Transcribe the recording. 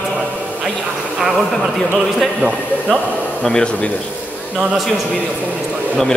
Ahí, a golpe martillo, ¿no lo viste? No. ¿No? No miro sus vídeos. No, no ha sido en su vídeo, fue una historia. No miro.